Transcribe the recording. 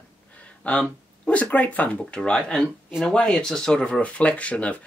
It was a great fun book to write, and in a way it's a sort of a reflection of